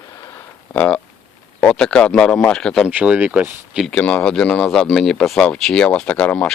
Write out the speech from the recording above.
Отака одна ромашка, там чоловік ось тільки на годину назад мені писав, чи є у вас така ромашка.